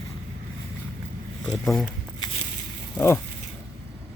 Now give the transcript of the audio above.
เปิดเบิ่ง โอ้